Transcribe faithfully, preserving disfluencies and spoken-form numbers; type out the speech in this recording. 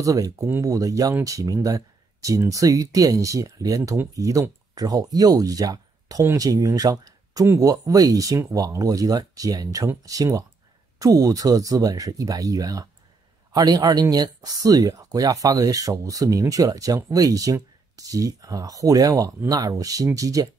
资委公布的央企名单，仅次于电信、联通、移动之后，又一家通信运营商中国卫星网络集团，简称星网，注册资本是一百亿元啊。二零二零年四月，国家发改委首次明确了将卫星及啊互联网纳入新基建。